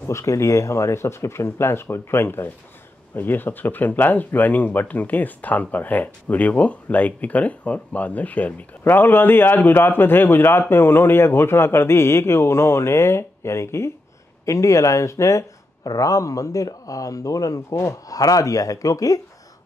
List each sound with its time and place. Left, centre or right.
0.0 s a man's voice: left
15.8 s speech: left